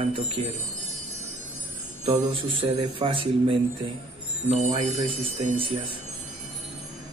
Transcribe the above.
Tanto quiero. Todo sucede fácilmente, no hay resistencias.